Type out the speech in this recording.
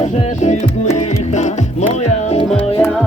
Від лиха, моя, моя.